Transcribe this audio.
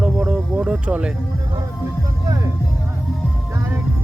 বড় বোটও চলে।